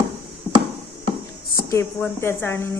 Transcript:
Step 1 त्या चाळणीने.